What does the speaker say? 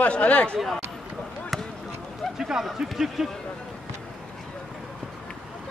Alex. Çık abi, çık çık çık.